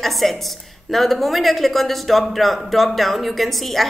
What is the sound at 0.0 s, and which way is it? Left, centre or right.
A woman's voice, centre.